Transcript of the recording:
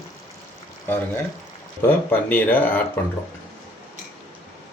பாருங்கள், இப்போ பன்னீரை ஆட் பண்ணுறோம்.